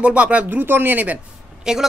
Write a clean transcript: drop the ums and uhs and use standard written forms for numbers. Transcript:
বলবো আপনারা দ্রুত নিয়ে নেবেন। এগুলো।